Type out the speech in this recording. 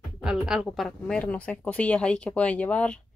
Algo para comer, no sé, cosillas ahí que puedan llevar.